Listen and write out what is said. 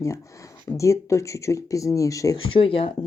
Дід то чуть-чуть пізніше. Якщо я